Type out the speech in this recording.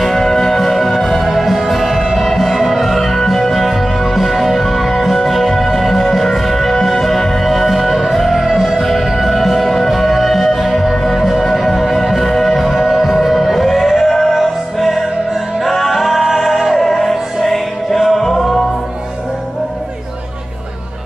We'll spend the night at St. Joseph.